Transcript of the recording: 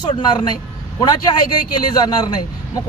सोडणार नाही, कुणाची हायगय केली जाणार नाही. मग.